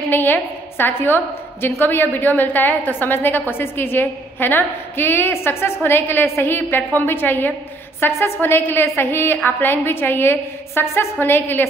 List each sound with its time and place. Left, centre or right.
0.1 s a woman's voice: left